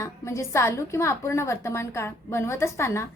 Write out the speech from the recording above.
म्हणजे चालू किंवा अपूर्ण वर्तमान काळ बनवत असताना.